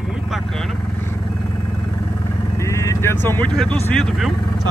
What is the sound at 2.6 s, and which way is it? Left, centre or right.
Speech, centre.